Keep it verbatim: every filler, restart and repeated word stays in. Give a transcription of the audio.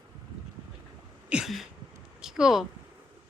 কি গো?